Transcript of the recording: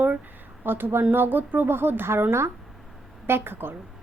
অথবা নগদ প্রবাহ ধারণা ব্যাখ্যা করো।